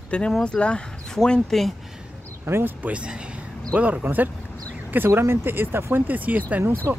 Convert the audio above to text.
Tenemos la fuente. Amigos, pues puedo reconocer que seguramente esta fuente sí está en uso.